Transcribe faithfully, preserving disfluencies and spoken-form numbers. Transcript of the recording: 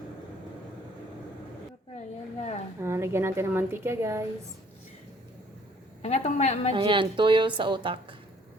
Ayan na. Ah, lagyan natin ng mantika, guys. Ang atong ma- magic. Ayan, toyo sa utak.